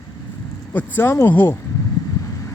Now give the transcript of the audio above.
Отця мого.